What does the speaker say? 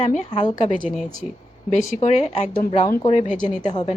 আমি হালকা ভেজে নিয়েছি, বেশি করে একদম ব্রাউন করে ভেজে নিতে হবে।